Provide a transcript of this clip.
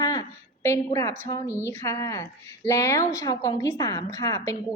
เป็นกุหลาบช่อนี้ค่ะ แล้วชาวกองที่ 3 ค่ะ เป็นกุ